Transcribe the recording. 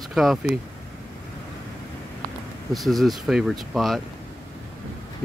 Coffee. This is his favorite spot.